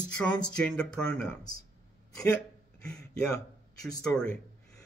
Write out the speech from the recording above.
Transgender pronouns. Yeah, true story.